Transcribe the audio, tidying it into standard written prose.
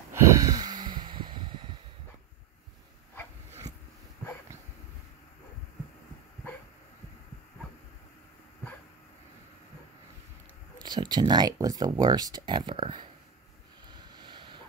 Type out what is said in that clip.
So tonight was the worst ever.